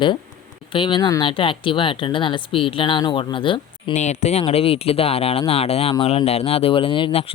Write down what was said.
ഇപ്പോൾ ഇവൻ നന്നായിട്ട് ആക്റ്റീവായിട്ടുണ്ട്. നല്ല സ്പീഡിലാണ് അവൻ ഓടുന്നത്. നേരത്തെ ഞങ്ങളുടെ വീട്ടിൽ ധാരാളം നാടൻ ആമകളുണ്ടായിരുന്നു. അതുപോലെ തന്നെ.